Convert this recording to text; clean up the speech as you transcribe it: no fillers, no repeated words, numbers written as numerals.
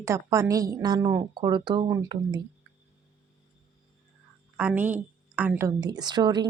తప్పని నన్ను కొడుతూ ఉంటుంది అని అంటుంది. స్టోరీ.